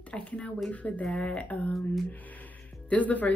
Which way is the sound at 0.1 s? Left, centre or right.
Left.